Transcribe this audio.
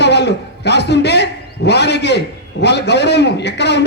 వాళ్ళు రాస్తుంటే వారికి వాళ్ళ గౌరవం ఎక్కడ.